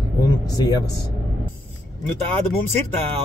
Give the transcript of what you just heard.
Un sievas. Nu, tāda mums ir tā.